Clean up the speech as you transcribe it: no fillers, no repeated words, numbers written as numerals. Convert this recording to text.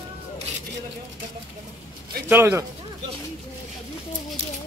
चलो इधर।